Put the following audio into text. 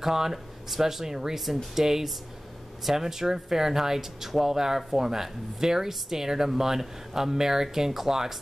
especially in recent days. Temperature in Fahrenheit, 12-hour format. Very standard among American clocks.